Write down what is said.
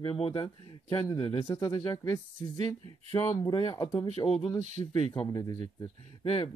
Ve modem kendine reset atacak ve sizin şu an buraya atamış olduğunuz şifreyi kabul edecektir. Ve